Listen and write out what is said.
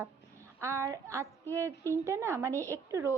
আর আজকের দিনটা না মানে একটু রোদ।